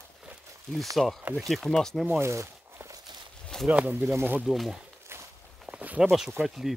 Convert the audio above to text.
лісах, яких у нас немає рядом біля мого дому, треба шукати ліпи.